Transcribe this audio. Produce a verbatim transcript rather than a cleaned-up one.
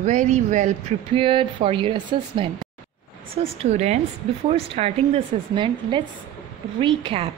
Very well prepared for your assessment. So students, before starting the assessment, let's recap.